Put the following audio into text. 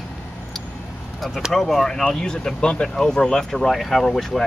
of the crowbar, and I'll use it to bump it over left or right, however which way.